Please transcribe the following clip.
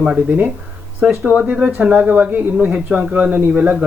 ಮಾಡಿದ್ದೀನಿ. ಸೊ ಇಷ್ಟು ಓದಿದರೆ ಚೆನ್ನಾಗವಾಗಿ ಇನ್ನೂ ಹೆಚ್ಚು ಅಂಕಗಳನ್ನು ನೀವೆಲ್ಲ.